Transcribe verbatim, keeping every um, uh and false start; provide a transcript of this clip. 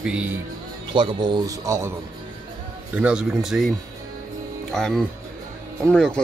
B pluggables, all of them. And as we can see, I'm I'm real close.